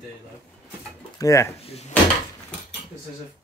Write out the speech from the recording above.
Do though. Yeah. Because there's a